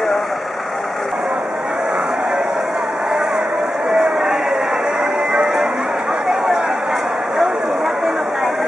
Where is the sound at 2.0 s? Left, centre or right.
Centre.